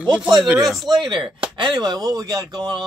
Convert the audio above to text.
We'll play the rest later. Anyway, what we got going on?